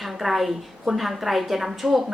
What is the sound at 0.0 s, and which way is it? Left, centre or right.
A woman's voice, centre.